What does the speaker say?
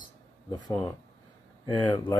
the font. And like